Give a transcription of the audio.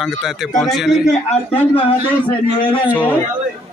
سنگتاں ایتھے پہنچیاں نیں۔ के अध्यक्ष महोदय से निवेदन है۔